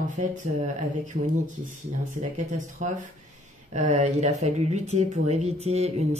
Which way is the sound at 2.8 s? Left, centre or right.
Right.